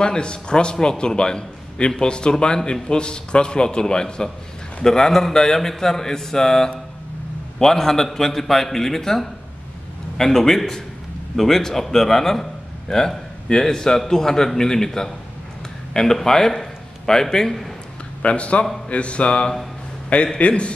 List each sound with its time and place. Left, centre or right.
0.0 s a man's voice: left
18.2 s a man's voice: left